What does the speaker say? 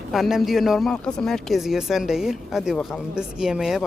Annem diyor normal kızım, herkes yiyor, sen de ye. Hadi bakalım biz yemeğe.